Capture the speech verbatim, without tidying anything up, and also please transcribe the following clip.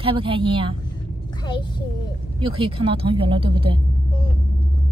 开不开心呀？开心。又可以看到同学了，对不对？嗯。